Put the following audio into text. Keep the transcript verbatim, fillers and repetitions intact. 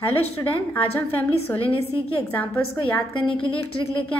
Hello student, आज हम family Solanaceae के एग्जांपल्स को याद करने के लिए एक ट्रिक लेके।